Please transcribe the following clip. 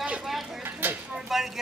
Everybody.